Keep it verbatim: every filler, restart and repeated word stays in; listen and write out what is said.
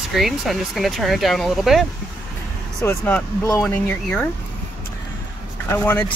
Screen, so I'm just gonna turn it down a little bit so it's not blowing in your ear. I wanted